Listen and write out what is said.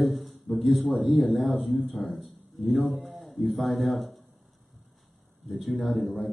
But guess what? He allows U-turns. You know, you find out that you're not in the right